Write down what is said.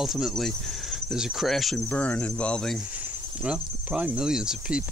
Ultimately, there's a crash and burn involving, well, probably millions of people.